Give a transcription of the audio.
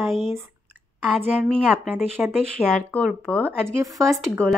Guys, আজ আমি আপনাদের সাথে শেয়ার করব আজকে ফার্স্ট গোলাপ।